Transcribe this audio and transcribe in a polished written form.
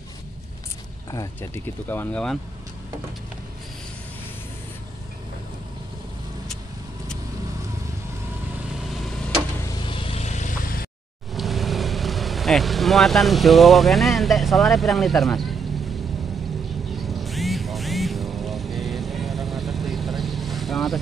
Ah, jadi gitu kawan-kawan. Muatan Jawa kene entek solare pirang liter, Mas? Kene 200 liter. 200.